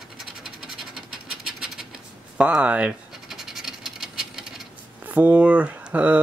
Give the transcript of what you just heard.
5, 4,